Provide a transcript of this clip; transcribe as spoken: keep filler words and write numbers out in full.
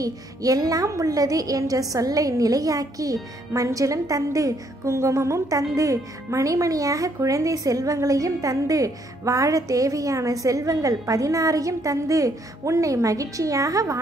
எல்லாம் உள்ளது என்ற சொல்லை நிலையாக்கி மஞ்சளும் தந்து குங்குமமும் தந்து மணிமணியாக குழந்தை செல்வங்களையும் தந்து வாழ தேவையான செல்வங்கள் பதினாறையும் தந்து உன்னை மகிழ்ச்சியாக.